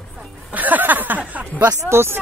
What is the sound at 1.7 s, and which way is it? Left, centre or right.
Speech, right.